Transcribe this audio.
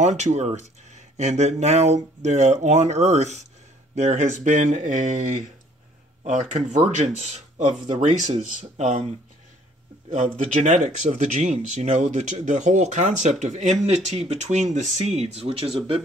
Onto Earth, and that now on Earth there has been a convergence of the races, of the genetics, of the genes. You know, the whole concept of enmity between the seeds, which is a